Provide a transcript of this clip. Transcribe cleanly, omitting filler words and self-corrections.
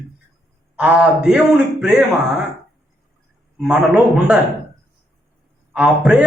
ఆ దేవుని ప్రేమ మనలో ఉండాలి. ఆ ప్రేమ.